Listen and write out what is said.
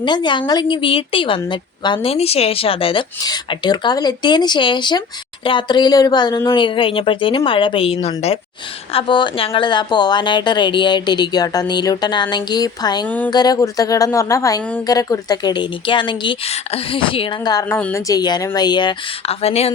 പിന്നെ ഞങ്ങളിങ്ങ് വീട്ടിൽ വന്നതിന് ശേഷം, അതായത് വട്ടിയൂർക്കാവിലെത്തിയതിന് ശേഷം രാത്രിയിൽ ഒരു 11 മണിയൊക്കെ കഴിഞ്ഞപ്പോഴത്തേനും മഴ പെയ്യുന്നുണ്ട്. അപ്പോൾ ഞങ്ങളിതാ പോവാനായിട്ട് റെഡിയായിട്ടിരിക്കുക കേട്ടോ. നീലൂട്ടനാണെങ്കിൽ ഭയങ്കര കുരുത്തക്കേടെന്ന് പറഞ്ഞാൽ ഭയങ്കര കുരുത്തക്കേട്. എനിക്കാണെങ്കിൽ ക്ഷീണം കാരണം ഒന്നും ചെയ്യാനും വയ്യ. അവനെ.